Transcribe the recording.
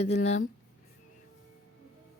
দিলাম।